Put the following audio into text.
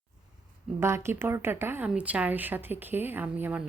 বাকি পরোটাটা আমি চায়ের সাথে খেয়ে আমি আমার।